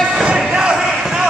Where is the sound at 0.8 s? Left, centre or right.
Centre.